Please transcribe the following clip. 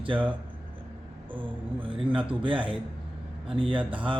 च्या रिंगणात उभे आहेत आणि या 10.